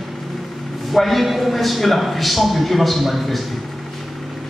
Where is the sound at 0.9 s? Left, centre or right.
Centre.